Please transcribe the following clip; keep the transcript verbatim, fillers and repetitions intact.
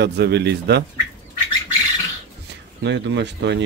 Завелись, да? Но я думаю, что они